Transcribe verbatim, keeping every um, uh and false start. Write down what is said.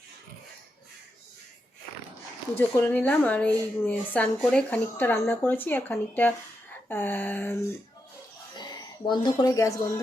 পুজো করে নিলাম। আর এই স্নান করে খানিকটা রান্না করেছি, আর খানিকটা বন্ধ করে গ্যাস বন্ধ।